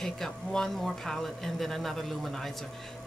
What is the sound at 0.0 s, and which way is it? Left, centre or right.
A man's voice, centre.